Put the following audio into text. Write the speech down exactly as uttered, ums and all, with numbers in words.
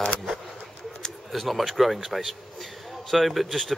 Um, there's not much growing space. So, but just to